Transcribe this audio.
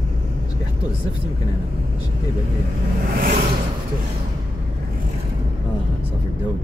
اش كيحطوا الزفت يمكن هنا، اش كيبان لي صافي بداو.